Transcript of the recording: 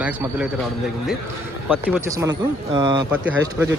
Bags మధ్యలో అయితే రావడం జరిగింది. పత్తి వచ్చేసి మనకు పత్తి హైయెస్ట్ ప్రైస్.